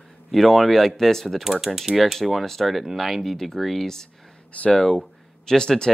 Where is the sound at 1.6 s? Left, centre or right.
Centre.